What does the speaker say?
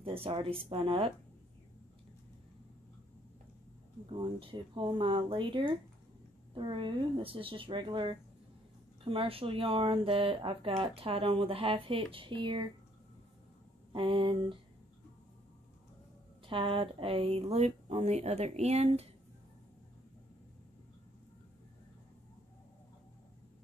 This already spun up. I'm going to pull my leader through. This is just regular commercial yarn that I've got tied on with a half hitch here and tied a loop on the other end.